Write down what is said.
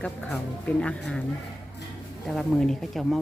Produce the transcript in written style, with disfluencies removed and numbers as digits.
กับข้าวเป็นอาหาร แต่ว่ามื้อนี้เขาเจ้ามา